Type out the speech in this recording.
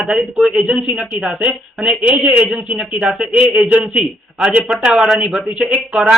આધારિત કોઈ એજન્સી નક્કી થશે અને એ જે એજન્સી નક્કી થશે એ એજન્સી આ જે પટ્ટાવાળાની ભરતી છે એ.